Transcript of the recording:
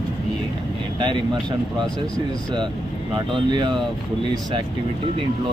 ఈ entire immersion process is not only police activity, దీంట్లో.